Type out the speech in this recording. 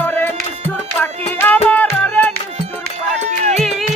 ওরে নিষ্ঠুর পাখি আমার, ওরে নিষ্ঠুর পাখি।